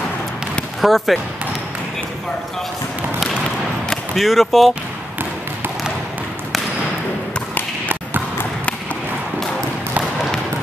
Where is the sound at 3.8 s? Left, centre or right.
Centre.